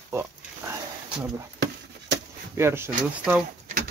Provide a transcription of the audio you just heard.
O, dobra. Pierwszy został.